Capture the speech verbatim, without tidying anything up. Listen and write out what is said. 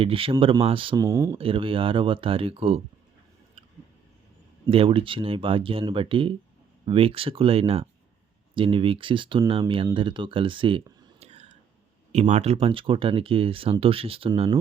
December మాసము ఇరవై ఆరవ తారీఖు దేవుడిచ్చిన ఈ భాగ్యాన్ని బట్టి వీక్షకులైన దీన్ని వీక్షిస్తున్న మీ అందరితో కలిసి ఈ మాటలు పంచుకోవటానికి సంతోషిస్తున్నాను.